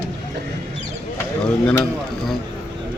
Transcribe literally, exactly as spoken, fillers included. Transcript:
അതിങ്ങനെ.